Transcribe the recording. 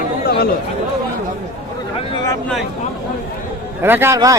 এটা কার ভাই?